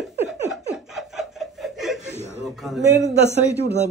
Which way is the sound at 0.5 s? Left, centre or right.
Centre.